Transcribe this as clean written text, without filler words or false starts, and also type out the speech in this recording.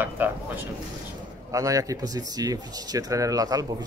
Tak, właśnie. A na jakiej pozycji widzicie trener Latal? Bo